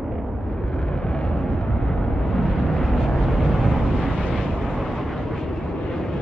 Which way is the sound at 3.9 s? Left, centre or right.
Centre.